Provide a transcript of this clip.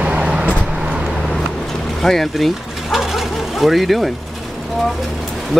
Hi, Anthony. What are you doing?